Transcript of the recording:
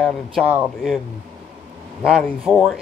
Had a child in 94.